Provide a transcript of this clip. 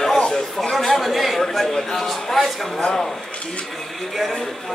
Oh, you don't have a name, but there's a surprise coming up. You get it?